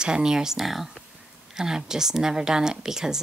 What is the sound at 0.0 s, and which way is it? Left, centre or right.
Speech, centre.